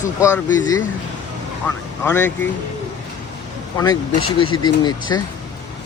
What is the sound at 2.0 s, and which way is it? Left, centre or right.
Speech, centre.